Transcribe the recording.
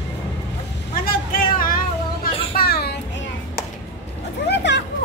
Manood kayo ha, huwag kakabahan. Ayan. O, talaga ako.